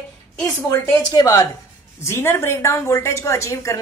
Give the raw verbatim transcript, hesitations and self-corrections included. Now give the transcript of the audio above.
इस वोल्टेज के बाद Zener breakdown voltage को अचीव करने।